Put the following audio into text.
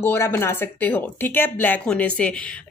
गोरा बना सकते हो, ठीक है, ब्लैक होने से।